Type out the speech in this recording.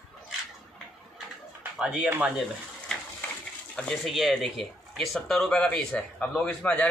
हाँ जी, ये मांझे में अब जैसे ये है, देखिए ये 70 रुपये का पीस है। अब लोग इसमें 1000।